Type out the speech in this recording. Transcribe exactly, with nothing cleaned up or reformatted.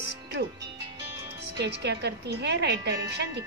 True. Sketch क्या करती है? Right direction.